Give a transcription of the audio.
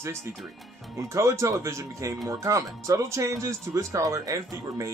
63, when color television became more common. Subtle changes to his collar and feet were made.